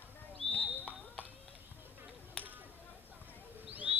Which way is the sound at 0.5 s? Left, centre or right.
Left.